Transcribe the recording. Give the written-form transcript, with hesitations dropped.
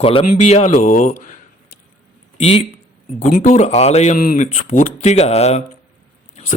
కొలంబియాలో ఈ గుంటూరు ఆలయం స్ఫూర్తిగా.